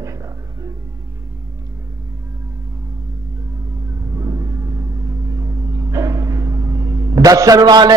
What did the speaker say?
دسن والے۔